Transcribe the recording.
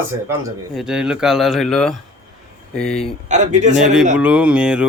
আছে পাঞ্জাবি। এটা হলো কালার হলো এই নেভি ব্লু, মেরু।